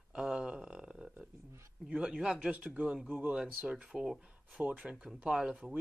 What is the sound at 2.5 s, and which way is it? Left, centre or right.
Speech, right.